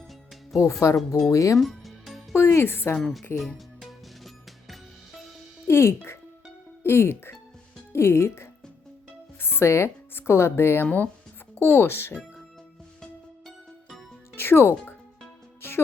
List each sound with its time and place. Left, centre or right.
0.6 s speech: left
1.3 s speech: left
1.5 s music: centre
2.3 s speech: left
3.0 s a woman's voice: centre
3.3 s music: centre
5.6 s speech: left
14.3 s music: left